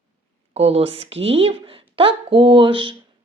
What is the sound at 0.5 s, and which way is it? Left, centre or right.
Speech, right.